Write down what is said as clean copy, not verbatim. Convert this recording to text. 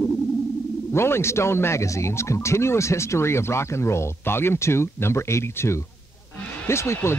Rolling Stone Magazine's Continuous History of Rock and Roll, Volume 2, Number 82. This week we'll